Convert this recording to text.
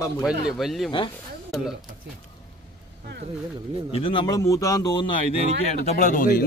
വലിയ വലിയ ഇത് നമ്മൾ മൂത്താൻ തോന്നുന്ന, ഇത് എനിക്ക് എടുത്തപ്പോഴേ തോന്നി.